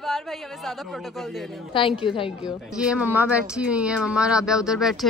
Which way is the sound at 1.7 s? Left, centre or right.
Centre.